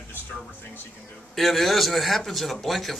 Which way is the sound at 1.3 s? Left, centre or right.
Centre.